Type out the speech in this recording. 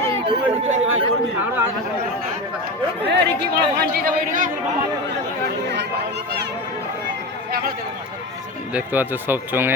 দেখতে পাচ্ছ সব চোঙে।